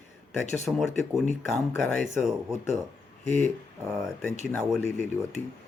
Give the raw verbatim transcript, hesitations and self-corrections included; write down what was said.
त्याच्यासमोर ते कोणी काम करायचं होतं हे त्यांची नावं लिहिलेली होती.